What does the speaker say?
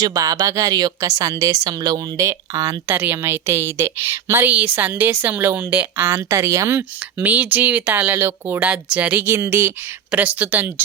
బాబాగారి యొక్క సందేశంలో ఉండే ఆంతర్యమైతే ఇదే. మరి ఈ సందేశంలో ఉండే ఆంతర్యం మీ జీవితాలలో కూడా జరిగింది, ప్రస్తుతం.